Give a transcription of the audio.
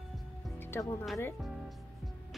Double knot it.